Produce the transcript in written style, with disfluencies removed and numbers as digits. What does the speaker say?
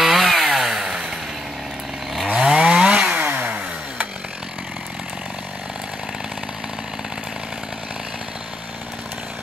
(no speech)